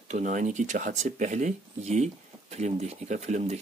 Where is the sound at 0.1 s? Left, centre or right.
Right.